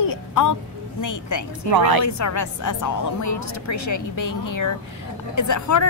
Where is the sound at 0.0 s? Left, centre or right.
Left.